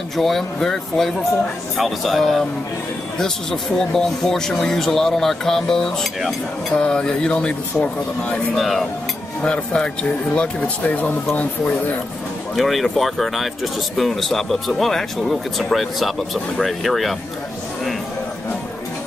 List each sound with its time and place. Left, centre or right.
0.2 s speech: centre
3.7 s speech: centre
8.5 s speech: centre
9.4 s speech: centre
12.5 s speech: centre